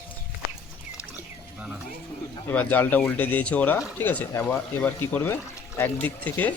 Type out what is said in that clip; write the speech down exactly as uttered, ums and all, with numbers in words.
এবার জালটা উল্টে দিয়েছে ওরা, ঠিক আছে। এবার এবার কি করবে, একদিক থেকে।